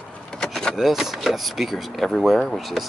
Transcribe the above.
Show you this. You got speakers everywhere, which is